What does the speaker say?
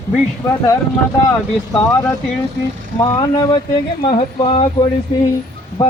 ವಿಶ್ವಧರ್ಮದ ವಿಸ್ತಾರ ತಿಳಿಸಿ, ಮಾನವತೆಗೆ ಮಹತ್ವ ಕೊಡಿಸಿ.